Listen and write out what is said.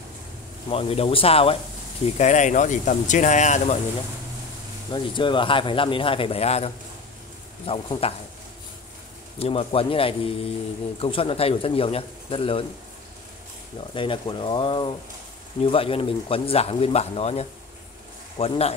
Mọi người đấu sao ấy thì cái này nó chỉ tầm trên 2A thôi mọi người nhé. Nó chỉ chơi vào 2,5 đến 2,7A thôi. Dòng không tải. Nhưng mà quấn như này thì công suất nó thay đổi rất nhiều nhá, rất lớn. Rồi, đây là của nó như vậy cho nên mình quấn giả nguyên bản nó nhé. Quấn lại.